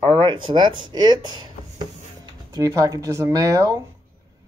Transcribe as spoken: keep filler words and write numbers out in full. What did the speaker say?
All right, so that's it. Three packages of mail.